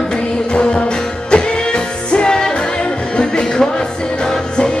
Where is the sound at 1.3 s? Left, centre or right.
Left.